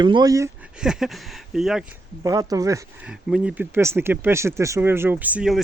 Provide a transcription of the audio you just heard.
І як багато ви мені, підписники, пишете, що ви вже обсіяли.